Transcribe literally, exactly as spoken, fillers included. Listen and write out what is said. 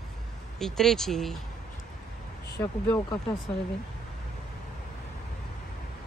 Îi trece ei. Și acum beau o cafea să revin.